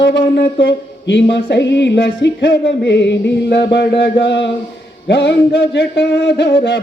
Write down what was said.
భావనతో హిమశైల శిఖరమే నిలబడగా, గంగ జటాధర.